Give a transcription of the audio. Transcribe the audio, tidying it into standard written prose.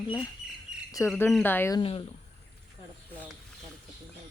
നല്ല ചെറുതുണ്ടായതന്നെ ഉള്ളൂ.